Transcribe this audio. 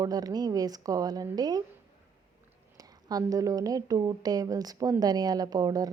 పౌడర్ని వేసుకోవాలండి. అందులోనే 2 టేబుల్ స్పూన్ ధనియాల పౌడర్.